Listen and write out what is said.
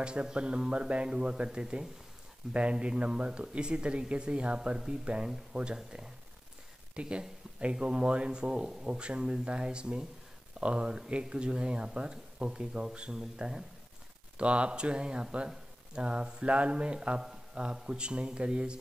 WhatsApp पर number band हुआ करते थे, बैंडेड नंबर, तो इसी तरीके से यहाँ पर भी बैंड हो जाते हैं। ठीक है, एक more info option मिलता है इसमें और एक जो है यहाँ पर ओके का ऑप्शन मिलता है। तो आप जो है यहाँ पर फ़िलहाल में आप कुछ नहीं करिए।